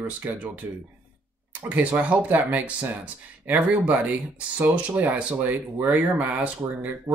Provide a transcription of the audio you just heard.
Were scheduled to. Okay, so I hope that makes sense. Everybody socially isolate, wear your mask. We're